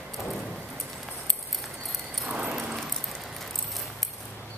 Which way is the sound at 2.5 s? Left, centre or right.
Centre.